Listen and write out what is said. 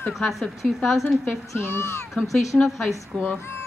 The class of 2015's completion of high school.